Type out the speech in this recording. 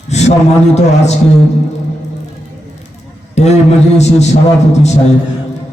সম্মানিত আজকে এই মজলিসের সভাপতি সাহেব।